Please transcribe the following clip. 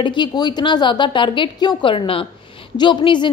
लड़की को इतना ज़्यादा टारगेट क्यों करना, जो अपनी।